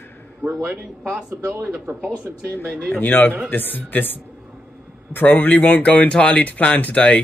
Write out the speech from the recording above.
We're waiting. Possibility the propulsion team may need And you know, this probably won't go entirely to plan today.